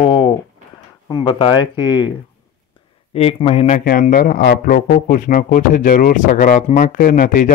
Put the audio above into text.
वो बताए कि एक महीना के अंदर आप लोग को कुछ ना कुछ ज़रूर सकारात्मक नतीजा।